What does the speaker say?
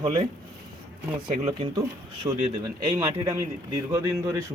হলে সেগুলো কিন্তু সরিয়ে দেবেন। এই মাটিটা আমি দীর্ঘদিন ধরে।